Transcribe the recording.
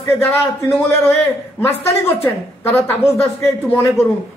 যারা তৃণমূলের হয়ে মাস্তানি করছেন তারা তাপস দাসকে একটু মনে করুন।